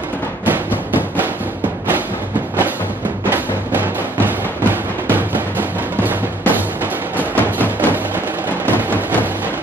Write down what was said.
(no speech)